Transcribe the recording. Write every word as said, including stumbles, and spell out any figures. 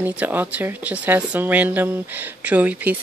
Need to alter. Just has some random jewelry pieces.